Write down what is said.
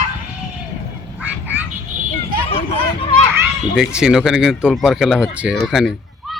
দেখছেন ওখানে কিন্তু তোলপাড় খেলা হচ্ছে ওখানে।